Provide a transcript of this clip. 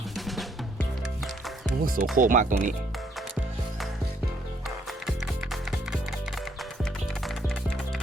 โอ้โสโครกมากตรงนี้